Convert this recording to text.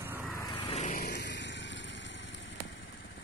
(no speech)